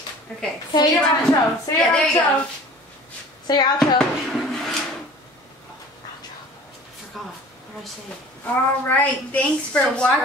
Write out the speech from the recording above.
Okay. Say your outro. Say your outro. Say your outro. Outro. I forgot. What did I say? All right. Thanks for watching.